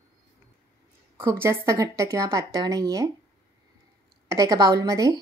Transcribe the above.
खूप जास्त घट्ट किंवा पातळ नाही आहे. आता एका बाउलमध्ये.